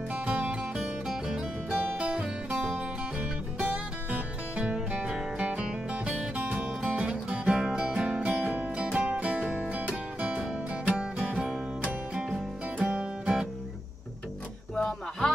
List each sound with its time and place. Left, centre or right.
0.1 s music: centre
0.7 s music: centre
11.0 s music: centre
14.8 s music: centre